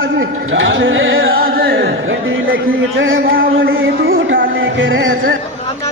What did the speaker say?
राज रे राज। गड्डी लखी छे बावली तू ठाली करे छे।